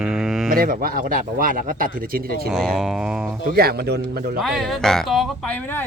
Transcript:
ไม่ได้แบบว่าเอากระดาษมาวาดแล้วก็ตัดทีละชิ้นทีละชิ้น อ๋อ เลยทุกอย่างมันโดนล็อก ไม่ ไปเลย แล้วโดนตอก็ไปไม่ได้